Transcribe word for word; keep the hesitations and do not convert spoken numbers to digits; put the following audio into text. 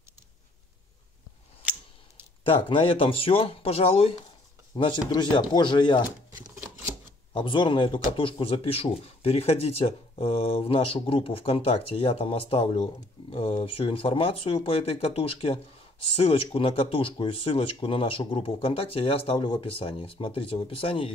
Так, на этом все, пожалуй. Значит, друзья, позже я обзор на эту катушку запишу. Переходите э, в нашу группу ВКонтакте, я там оставлю э, всю информацию по этой катушке. Ссылочку на катушку и ссылочку на нашу группу ВКонтакте я оставлю в описании. Смотрите в описании.